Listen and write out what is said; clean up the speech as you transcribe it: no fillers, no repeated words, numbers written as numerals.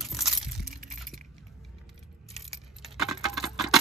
(no speech)